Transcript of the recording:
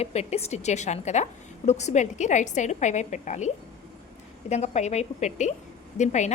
పెట్టి స్టిచ్ చేశాను కదా. ఇప్పుడు హుక్స్ బెల్ట్కి రైట్ సైడ్ పై వైపు పెట్టాలి. ఈ విధంగా పై వైపు పెట్టి దీనిపైన.